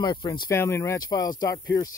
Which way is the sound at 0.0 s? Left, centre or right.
Left.